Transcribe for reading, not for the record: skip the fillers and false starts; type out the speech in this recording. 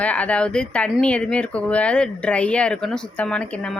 அதாவது தண்ணி எதுவுமே இருக்கக்கூடாது, ட்ரையாக இருக்கணும், சுத்தமான கிண்ணமாக.